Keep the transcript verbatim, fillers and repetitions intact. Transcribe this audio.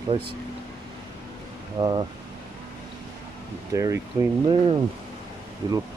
Place. Uh, Dairy Queen there, and little.